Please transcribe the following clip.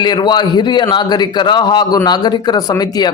ಇರುವ ಹಿರಿಯ ನಾಗರಿಕರ ಹಾಗೂ ನಾಗರಿಕರ ಸಮಿತಿಯ.